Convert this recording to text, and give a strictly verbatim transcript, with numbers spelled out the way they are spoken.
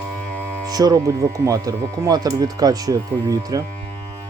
Що робить вакууматор? Вакууматор відкачує повітря.